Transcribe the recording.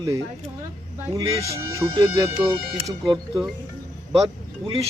Police ছুটে যেত, কিছু করতো, বাট পুলিশ।